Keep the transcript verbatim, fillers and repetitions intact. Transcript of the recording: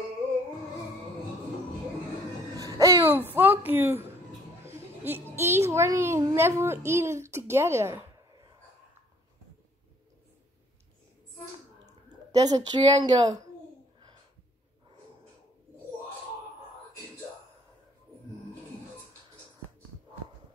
Hey, yo, fuck you. You eat when you never eat it together. There's a triangle.